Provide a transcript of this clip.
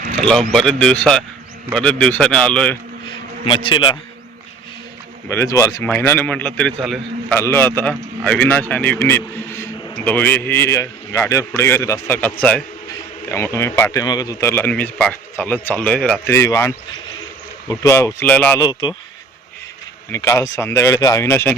चला, बरेच दिवसाने आलोय मच्छीला. बरेच वर्ष, महिन्याने म्हटलं तरी चालेल. चाललो आता. अविनाश आणि विनीत दोघेही गाडीवर पुढे गेले. रस्ता कच्चा आहे, त्यामुळे मी पाठीमागच उतरला आणि मी चालत चाललो आहे. रात्री वाण उचलायला आलो होतो आणि काल संध्याकाळी अविनाश आणि